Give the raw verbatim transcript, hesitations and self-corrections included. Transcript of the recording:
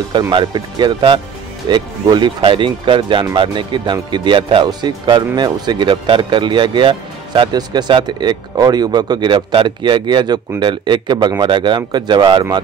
कर मारपीट किया तथा एक गोली फायरिंग कर जान मारने की धमकी दिया था। उसी क्रम में उसे गिरफ्तार कर लिया गया। साथ ही उसके साथ एक और युवक को गिरफ्तार किया गया जो कुंडल एक के बघमारा ग्राम का जवाहर।